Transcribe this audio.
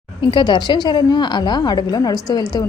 ఇంకా దర్శన్ శరణ్య అలా అడవిలో నడుస్తూ వెళ్తూ.